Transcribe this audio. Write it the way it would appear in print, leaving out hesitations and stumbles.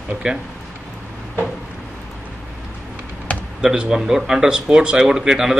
Okay, that is one node. Under sports, I want to create another.